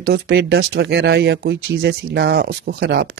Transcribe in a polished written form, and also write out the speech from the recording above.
तो उस पर डस्ट वगैरह या कोई चीज़ ऐसी ना उसको ख़राब।